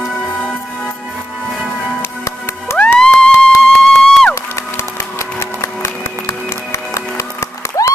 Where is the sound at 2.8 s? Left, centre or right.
Centre.